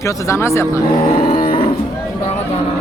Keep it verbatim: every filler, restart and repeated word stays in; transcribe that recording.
হচ্ছে জানা আছে আপনার?